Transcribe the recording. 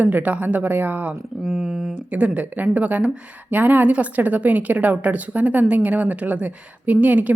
ഉണ്ട് കേട്ടോ, എന്താ പറയുക, ഇതുണ്ട് രണ്ട്. കാരണം ഞാൻ ആദ്യം ഫസ്റ്റ് എടുത്തപ്പോൾ എനിക്കൊരു ഡൗട്ട് അടിച്ചു, കാരണം ഇതെന്താ ഇങ്ങനെ വന്നിട്ടുള്ളത്. പിന്നെ എനിക്ക്.